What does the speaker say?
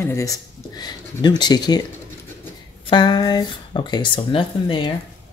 This new ticket. 5. Okay, so nothing there.